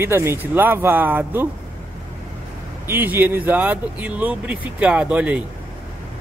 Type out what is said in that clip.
Devidamente lavado, higienizado e lubrificado, olha aí.